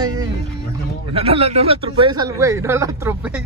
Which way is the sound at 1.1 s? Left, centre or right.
Right.